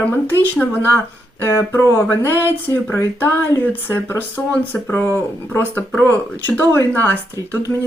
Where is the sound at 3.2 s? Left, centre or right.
Left.